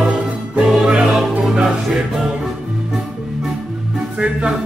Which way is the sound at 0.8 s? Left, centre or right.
Centre.